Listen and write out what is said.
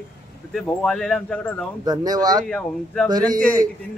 तर ते भाऊ आलेले आमच्याकडे जाऊन. धन्यवाद. तरी या भाऊंचा विनंती आहे की त्यांनी.